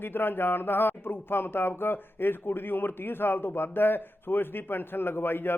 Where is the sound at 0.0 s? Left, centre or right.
Left.